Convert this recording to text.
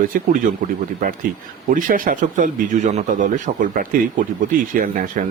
রয়েছে 20 জন কোটিপতি প্রার্থী। ওড়িশার শাসক দল বিজু জনতা দলের সকল প্রার্থীই কোটিপতি। Asian national.